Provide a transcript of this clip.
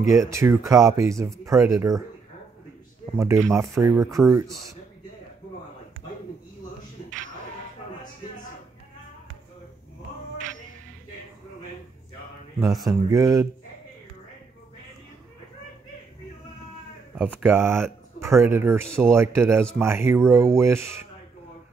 Get 2 copies of Predator. I'm going to do my free recruits. Nothing good. I've got Predator selected as my hero wish.